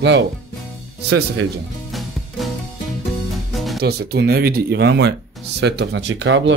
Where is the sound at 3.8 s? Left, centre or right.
Right.